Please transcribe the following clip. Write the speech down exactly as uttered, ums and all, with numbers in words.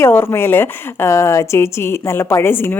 ഓർമ്മയിൽ ചേച്ചി നല്ല പഴയ സിനിമ.